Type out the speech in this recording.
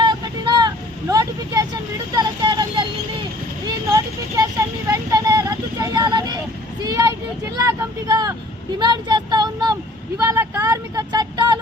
1న notification విడుదల చేయడం జరిగింది. ఈ నోటిఫికేషన్ ని వెంటనే రద్దు చేయాలని సిఐటి జిల్లా కమిటీగా డిమాండ్ చేస్తా ఉన్నాం. ఇవాళ కార్మిక చట్టాలు.